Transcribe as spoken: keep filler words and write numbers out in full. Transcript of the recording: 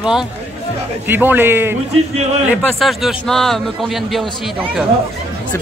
Puis bon, les, les passages de chemin me conviennent bien aussi, donc euh, c'est